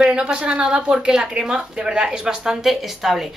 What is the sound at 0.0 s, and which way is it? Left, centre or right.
Speech, centre.